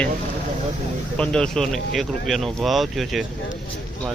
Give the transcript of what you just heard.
1501 રૂપિયાનો ભાવ થયો છે.